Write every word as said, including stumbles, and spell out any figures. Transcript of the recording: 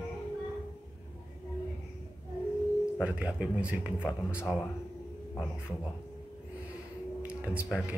Seperti Habib Munzir bin Fuad Al-Musawa Al-Maghfurullah dan sebagainya.